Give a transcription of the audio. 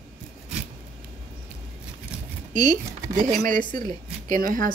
Y déjenme decirles que no es